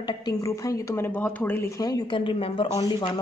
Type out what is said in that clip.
Protecting group हैं, ये तो मैंने बहुत थोड़े लिखे हैं, you can remember only one।